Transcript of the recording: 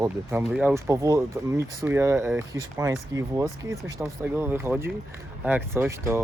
Tam ja już miksuję hiszpański i włoski, coś tam z tego wychodzi, a jak coś, to.